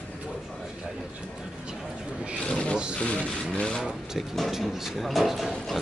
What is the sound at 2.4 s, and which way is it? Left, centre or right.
Speech, left.